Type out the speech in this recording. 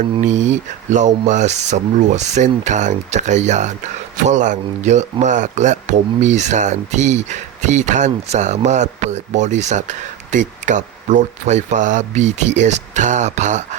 วันนี้เรามาสำรวจเส้นทางจักรยานฝรั่งเยอะมากและผมมีสถานที่ที่ท่านสามารถเปิดบริษัทติดกับรถไฟฟ้า BTS ท่าพระ